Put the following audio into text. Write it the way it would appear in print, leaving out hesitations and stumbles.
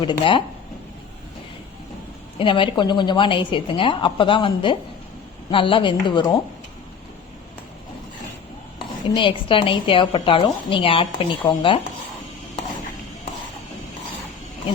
விடுங்க. இந்த மாதிரி கொஞ்சம் கொஞ்சமாக நெய் சேர்த்துங்க. அப்போ தான் வந்து நல்லா வெந்து வரும். இன்னும் எக்ஸ்ட்ரா நெய் தேவைப்பட்டாலும் நீங்கள் ஆட் பண்ணிக்கோங்க.